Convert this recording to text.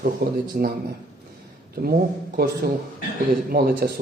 Проходить з нами. Тому Костьол, коли молиться.